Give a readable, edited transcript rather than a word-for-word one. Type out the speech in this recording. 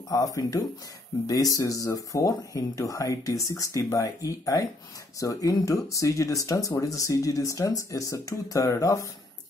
Half into base is 4 into height is 60 by EI. So into CG distance, what is the CG distance? It's a 2/3 of